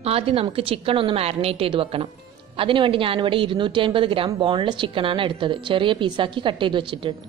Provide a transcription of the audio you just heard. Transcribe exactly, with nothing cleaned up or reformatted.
ആദ്യം നമുക്ക് ചിക്കൻ ഒന്ന് മാരിനേറ്റ് ചെയ്ത് വെക്കണം. അതിനുവേണ്ടി ഞാനിവിടെ ഇരുന്നൂറ്റി അൻപത് ഗ്രാം ബോൺലെസ് ചിക്കനാണ് എടുത്തത്. ചെറിയ പീസാക്കി കട്ട് ചെയ്ത് വെച്ചിട്ടുണ്ട്.